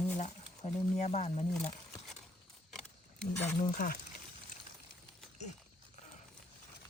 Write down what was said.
นี่ละคอยได้เมียบ้านมานี่ละ นี่ดอกหนึงค่ะ